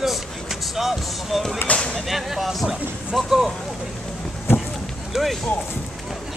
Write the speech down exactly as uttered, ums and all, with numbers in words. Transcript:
You can start slowly and then faster. Moko. Louis.